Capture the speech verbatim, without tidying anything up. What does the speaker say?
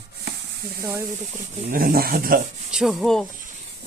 Давай буду крутити. Не надо. Чого?